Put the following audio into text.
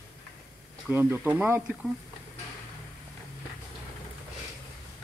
Câmbio automático.